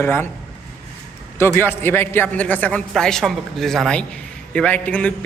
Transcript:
Run. তো viewers, এই বাইকটি আপনাদের কাছে এখন প্রাইস সম্পর্কে যদি জানাই, এই বাইকটি কিন্তু